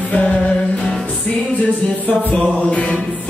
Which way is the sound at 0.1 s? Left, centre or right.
Left.